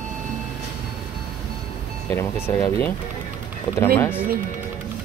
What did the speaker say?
Queremos que salga bien. Otra más.